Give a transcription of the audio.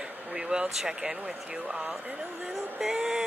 We will check in with you all in a little bit.